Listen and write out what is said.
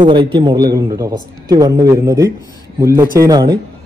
Variety മോഡലുകളുണ്ട് കേട്ടോ. First one വരുന്നത് മുല്ലച്ചെയിനാണ്.